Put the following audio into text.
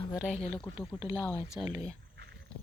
राहिलेलं कुठं कुठं लावायचं चालू आहे.